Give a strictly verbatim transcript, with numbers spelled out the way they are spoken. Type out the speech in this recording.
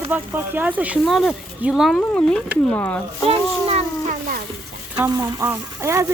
Bak bak Yaze, şunlar da yılanlı mı ne bunlar? Ben şundan bir tane daha alacağım. Tamam al. Yaze.